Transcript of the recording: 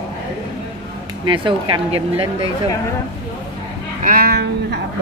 Nè Su cầm giùm lên đi Su. À,